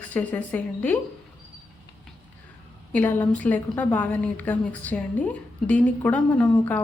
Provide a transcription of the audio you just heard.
చేసేసేయండి. ఇలా లమ్స్ లేకుండా బాగా నీట్గా మిక్స్ చేయండి. దీనికి కూడా మనము.